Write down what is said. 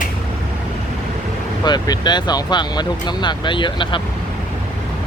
เปิดปิดได้สองฝั่งบรรทุกน้ำหนักได้เยอะนะครับ